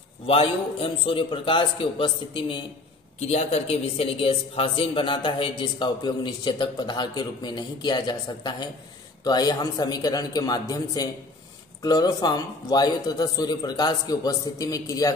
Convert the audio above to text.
वायु एवं सूर्य प्रकाश की उपस्थिति में क्रिया करके विषैले गैस फास्जीन बनाता है, जिसका उपयोग निश्चेतक पदार्थ के रूप में नहीं किया जा सकता है। तो आइए हम समीकरण के माध्यम से क्लोरोफॉर्म वायु तथा सूर्य प्रकाश की उपस्थिति में क्रिया।